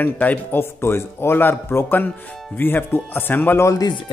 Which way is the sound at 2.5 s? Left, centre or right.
Left.